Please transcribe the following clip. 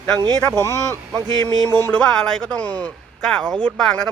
อย่างนี้ถ้าผมบางทีมีมุมหรือว่าอะไรก็ต้องกล้าออกอาวุธบ้างนะ